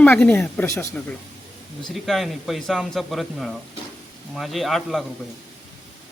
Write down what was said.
मागणी आहे प्रशासनाकडे? दुसरी काय नाही, पैसा आमचा परत मिळावा. माझे 8 लाख रुपये.